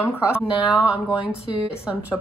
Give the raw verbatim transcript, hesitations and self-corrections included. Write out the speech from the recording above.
Crust. Now I'm going to get some